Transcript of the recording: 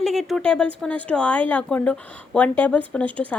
ಅಲ್ಲಿಗೆ 2 ಟೇಬಲ್ ಸ್ಪೂನಷ್ಟು ಆಯಿಲ್ ಹಾಕ್ಕೊಂಡು 1 ಟೇಬಲ್ ಸ್ಪೂನಷ್ಟು.